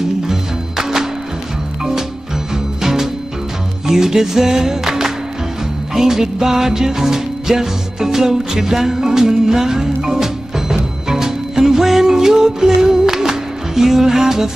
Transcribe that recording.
You deserve painted barges just to float you down the Nile. And when you're blue, you'll have a